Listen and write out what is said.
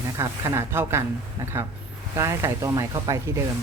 นะครับ ขนาดเท่ากันนะครับ ก็ให้ใส่ตัวใหม่เข้าไปที่เดิม